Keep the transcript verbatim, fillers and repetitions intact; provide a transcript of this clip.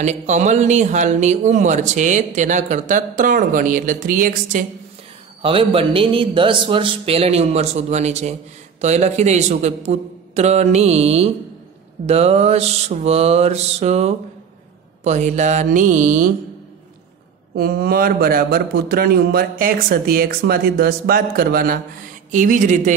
અને અમલની હાલની ઉંમર છે તેના કરતાં ત્રણ ગણી એટલે થ્રી એક્સ છે. હવે બંનેની દસ વર્ષ પહેલાંની ઉંમર શોધવાની છે, તો એ લખી દઈશું કે પુત્રની દસ વર્ષ પહેલાંની ઉંમર બરાબર પુત્રની ઉંમર એક્સ હતી, એક્સમાંથી દસ બાદ કરવાના. એવી જ રીતે.